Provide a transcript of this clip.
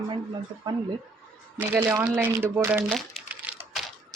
Comment ಮಲ್ತ್ ಪನ್ಲೆ ನಿಗಲೆ online ಬೋಡಂಡ.